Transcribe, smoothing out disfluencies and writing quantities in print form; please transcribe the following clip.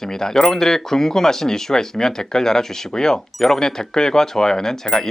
여러분들이 궁금하신 이슈가 있으면 댓글 달아주시고요. 여러분의 댓글과 좋아요는 제가